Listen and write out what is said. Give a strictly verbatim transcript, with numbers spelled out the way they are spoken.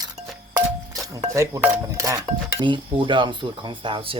ใช้ปูดองมาเลยค่ะ นี่ปูดองสูตรของสาวเช